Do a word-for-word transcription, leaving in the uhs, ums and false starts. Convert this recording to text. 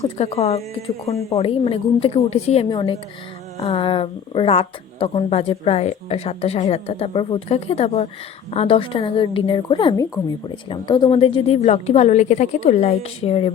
ফুচকা খাওয়া কিছুক্ষণ পরেই, মানে ঘুম থেকে উঠেছি আমি অনেক রাত, তখন বাজে প্রায় সাতটা সাড়ে সাতটা। তারপর ফুচকা খেয়ে তারপর দশটা নাগাদ ডিনার করে আমি ঘুমিয়ে পড়েছিলাম। তো তোমাদের যদি ব্লগটি ভালো লেগে থাকে তো লাইক, শেয়ার।